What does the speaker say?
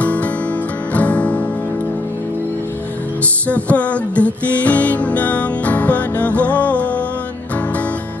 Sa pagdating ng panahon.